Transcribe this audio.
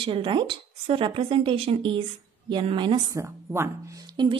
Right? So representation is n minus 1. In which